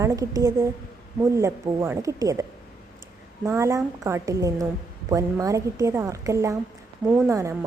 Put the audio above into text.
കിട്ടിയത്? മുല്ലപ്പൂവാണ് കിട്ടിയത്. നാലാം കാട്ടിൽ നിന്നും പൊന്മാന കിട്ടിയത് ആർക്കെല്ലാം? മൂന്നാനമ്മ.